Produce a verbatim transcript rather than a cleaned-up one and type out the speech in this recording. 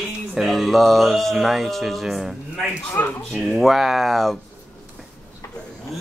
It loves nitrogen. Nitrogen. Wow.